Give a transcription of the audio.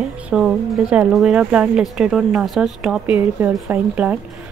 So this aloe vera plant listed on NASA's top air purifying plant.